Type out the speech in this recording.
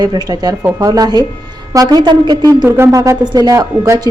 भ्रष्टाचार फोफावला आहे. वाघाई तालुक्यातील दुर्गम भागात असलेल्या उगाची.